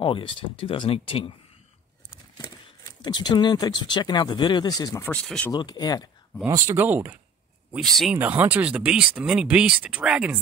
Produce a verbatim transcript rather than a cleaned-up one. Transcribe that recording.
August two thousand eighteen. Thanks for tuning in. Thanks for checking out the video. This is my first official look at Monster Gold. We've seen the Hunters, the Beast, the Mini Beast, the Dragons,